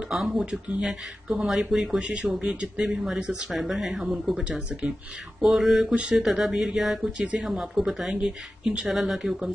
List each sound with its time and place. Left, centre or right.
0.1 s speech: centre
5.9 s speech: centre
6.2 s speech: centre